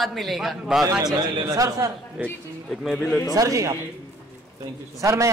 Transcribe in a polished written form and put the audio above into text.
मिलेगा। बाद में। सर, एक मैं भी लेता हूँ। सर जी आप। Thank you. Sir मैं।